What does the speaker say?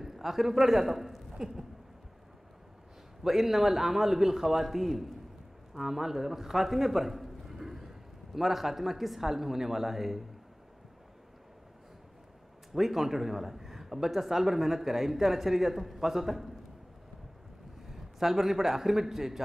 आखिर में पलट जाता हूँ। व इन्नमल आमाल बिल ख़वातीम, आमाल का खातिमे पर है, तुम्हारा खातिमा किस हाल में होने वाला है वही काउंटेड होने वाला है। अब बच्चा साल भर मेहनत करा, इम्तिहान अच्छा नहीं दिया तो पास होता है, साल भर नहीं पढ़ा, आखिर में।